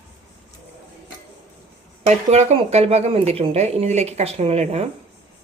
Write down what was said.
പരിപ്പുകളൊക്കെ മുക്കാൽ ഭാഗം വെന്തിട്ടുണ്ട്. ഇനി ഇതിലേക്ക് കഷ്ണങ്ങളിടാം.